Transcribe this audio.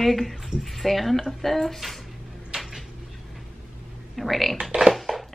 Big fan of this. Alrighty.